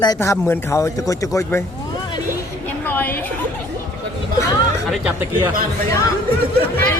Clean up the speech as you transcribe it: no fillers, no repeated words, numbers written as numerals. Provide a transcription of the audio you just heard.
ได้ทำเหมือนเขาจะโกยจะโกยไหม อ๋ออันนี้เห็นรอย อันนี้จับตะเกียร์